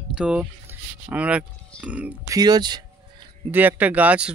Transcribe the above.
তো আমরা ফিরোজ দু একটা গাছ।